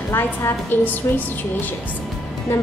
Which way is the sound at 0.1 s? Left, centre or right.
Left.